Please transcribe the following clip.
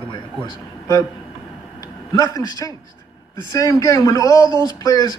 The way, of course. But nothing's changed. The same game, when all those players